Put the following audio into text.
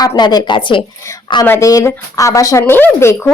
আপনাদের কাছে। আমাদের আবাসনে দেখুন।